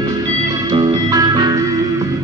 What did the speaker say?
(no speech)